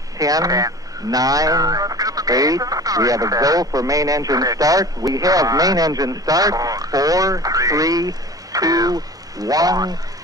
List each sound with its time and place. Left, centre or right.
0.2 s speech: right